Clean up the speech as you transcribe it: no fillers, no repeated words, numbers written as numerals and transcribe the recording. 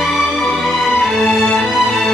(no speech)